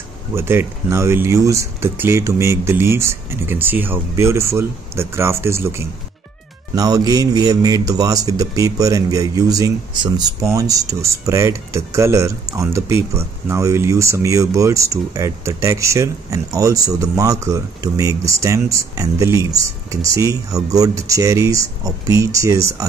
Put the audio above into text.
with it. Now we'll use the clay to make the leaves, and you can see how beautiful the craft is looking. Now again we have made the vase with the paper, and we are using some sponge to spread the color on the paper. Now we will use some earbuds to add the texture and also the marker to make the stems and the leaves. You can see how good the cherries or peaches are.